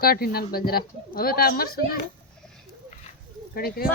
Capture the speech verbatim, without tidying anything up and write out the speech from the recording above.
કાઢીને બાજુ રાખો. હવે તાર મરસું જોઈએ ઘડીક.